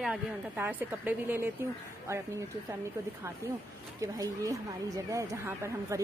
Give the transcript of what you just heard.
आगे उनका तार से कपड़े भी ले लेती हूँ और अपनी यूट्यूब फैमिली को दिखाती हूँ कि भाई ये हमारी जगह है जहाँ पर हम गरीब।